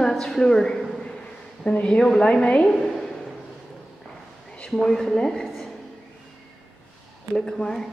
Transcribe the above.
Vloer. Ik ben er heel blij mee. Hij is mooi gelegd. Gelukkig maar.